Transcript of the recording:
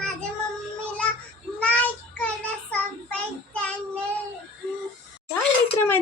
माझ्या मम्मीला लाईक करा, सबस्क्राईब चॅनल. काय मित्र.